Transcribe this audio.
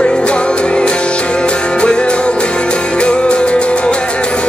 Everyone wishing where we go. And